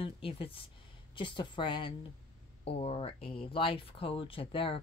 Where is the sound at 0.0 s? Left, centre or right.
Left.